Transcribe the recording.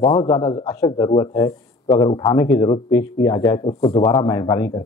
बहुत ज़्यादा अशद ज़रूरत है तो अगर उठाने की ज़रूरत पेश भी आ जाए तो उसको दोबारा मेहरबानी कर।